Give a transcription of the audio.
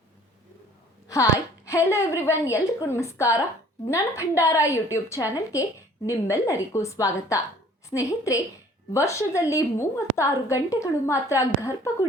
Hi, hello everyone, ಎಲ್ರಿಗೂ ನಮಸ್ಕಾರ. ಜ್ಞಾನ ಭಂಡಾರ ಯೂಟ್ಯೂಬ್ ಚಾನೆಲ್ಗೆ ನಿಮ್ಮೆಲ್ಲರಿಗೂ ಸ್ವಾಗತ. ಸ್ನೇಹಿತರೆ, ವರ್ಷದಲ್ಲಿ 36 ಗಂಟೆಗಳು ಮಾತ್ರ ಗರ್ಭಗುಡಿ.